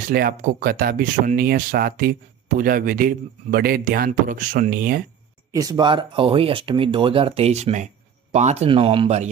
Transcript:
इसलिए आपको कथा भी सुननी है, साथ ही पूजा विधि बड़े ध्यानपूर्वक सुननी है। इस बार अहोई अष्टमी 2023 में 5 नवंबर।